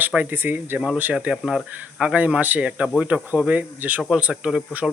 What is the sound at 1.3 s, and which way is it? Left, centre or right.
Speech, centre.